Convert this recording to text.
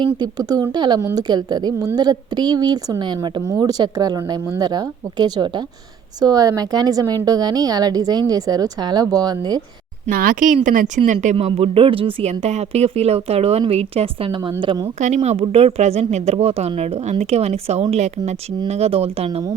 తిప్పుతూ ఉంటే అలా ముందుకు వెళ్తుంది. ముందర 3 వీల్స్ ఉన్నాయన్నమాట, 3 చక్రాలు ఉన్నాయి ముందర ఒకే చోట. సో అది మెకానిజం ఏంటో కానీ అలా డిజైన్ చేశారు, చాలా బాగుంది. నాకే ఇంత నచ్చిందంటే మా బుడ్డోడు చూసి ఎంత హ్యాపీగా ఫీల్ అవుతాడో అని వెయిట్ చేస్తాం అందరము. కానీ మా బుడ్డోడు ప్రజెంట్ నిద్రపోతా ఉన్నాడు, అందుకే వానికి సౌండ్ లేకుండా చిన్నగా తోలుతున్నాము.